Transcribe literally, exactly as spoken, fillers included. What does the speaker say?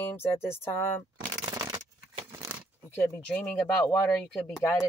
At this time. You could be dreaming about water. You could be guided.